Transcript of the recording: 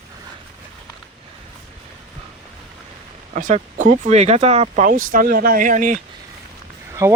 असा खूप वेगाचा पाऊस चालू झाला आहे आणि हवा.